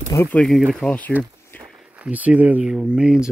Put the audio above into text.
Hopefully you can get across here. You can see there, there's remains